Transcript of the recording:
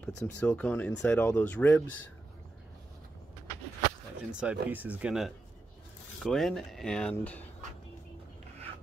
Put some silicone inside all those ribs. That inside piece is gonna go in and